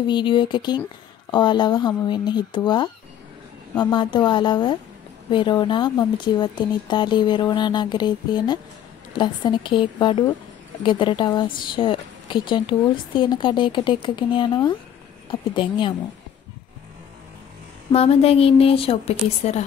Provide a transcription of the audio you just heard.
Video එකකින් ඔයාලව හමු වෙන්න හිතුවා. මම අද ඔයාලව වෙරෝනා, මම ජීවත් වෙන ඉතාලියේ වෙරෝනා නගරයේ තියෙන ලස්සන කේක් බඩු, ගෙදරට අවශ්‍ය කිචන් ටූල්ස් තියෙන කඩයකට එක්කගෙන යනවා. අපි දැන් යමු. මම දැන් ඉන්නේ ෂොප් එක ඉස්සරහා.